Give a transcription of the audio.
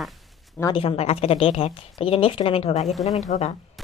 9 दिसंबर आज का जो डेट है। तो ये जो नेक्स्ट टूर्नामेंट होगा, ये टूर्नामेंट होगा।